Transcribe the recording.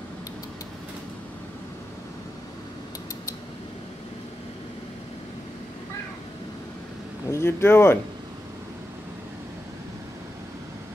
What are you doing?